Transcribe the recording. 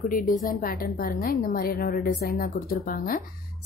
கூடிய design pattern பாருங்கள், இந்த மாதிரியான ஒரு டிசைன் தான் கொடுத்துருப்பாங்க.